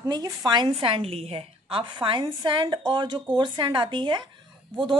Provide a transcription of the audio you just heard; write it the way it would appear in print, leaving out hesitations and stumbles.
आपने ये fine sand ली है। आप फाइन सैंड और जो कोर्स सैंड आती है वो दोनों।